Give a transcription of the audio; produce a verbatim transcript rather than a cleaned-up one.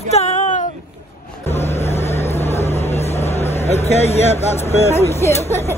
Stop. Okay, yeah, that's perfect. Thank you.